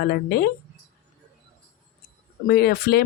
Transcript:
మీ flame.